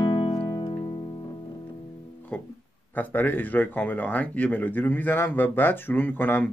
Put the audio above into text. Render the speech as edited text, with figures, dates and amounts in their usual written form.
خب پس برای اجرای کامل آهنگ یه ملودی رو می‌زنم و بعد شروع می‌کنم.